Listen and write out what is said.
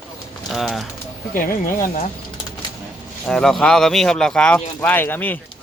พี่แก่ไม่เหมือนกันนะ เหล้าขาวก็มีครับเหล้าขาวไว้ก็มี